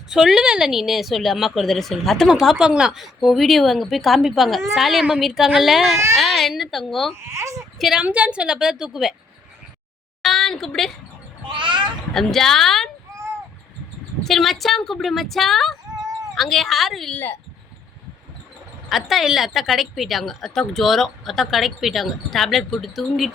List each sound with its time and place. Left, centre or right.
0.1 s a woman's voice: centre
7.2 s speech: right
7.8 s a woman's voice: centre
8.0 s a woman's voice: centre
10.2 s a sound: centre
11.4 s a sound: right
12.1 s a woman's voice: centre
14.3 s a woman's voice: centre
18.9 s a woman's voice: centre